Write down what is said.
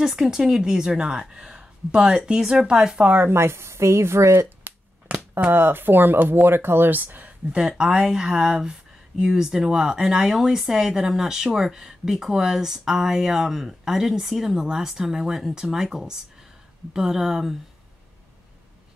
Discontinued these or not, but these are by far my favorite form of watercolors that I have used in a while. And I only say that I'm not sure because I didn't see them the last time I went into Michael's. But